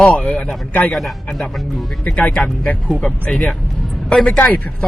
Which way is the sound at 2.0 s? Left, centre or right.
Left.